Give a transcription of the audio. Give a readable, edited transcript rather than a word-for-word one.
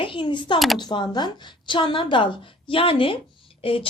Hindistan mutfağından chana dal yani.